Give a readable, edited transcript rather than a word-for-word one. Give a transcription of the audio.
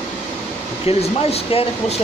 O que eles mais querem é que você